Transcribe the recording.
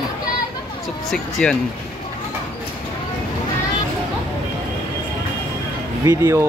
Xúc xích chiên. Video.